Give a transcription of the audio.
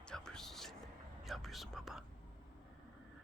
Yapıyorsun sen? Yapıyorsun baba.